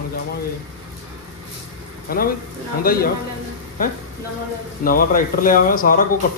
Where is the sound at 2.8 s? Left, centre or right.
Left.